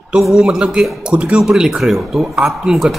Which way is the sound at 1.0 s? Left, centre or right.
Centre.